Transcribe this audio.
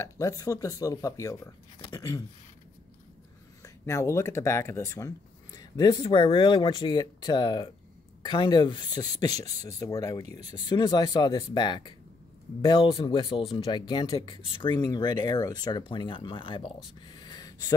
Let's flip this little puppy over. Now we'll look at the back of this one. This is where I really want you to get kind of suspicious, is the word I would use. As soon as I saw this back, bells and whistles and gigantic screaming red arrows started pointing out in my eyeballs.